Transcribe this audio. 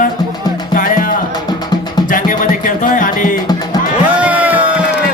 काळ्या जांगेमध्ये खेळतोय आणि.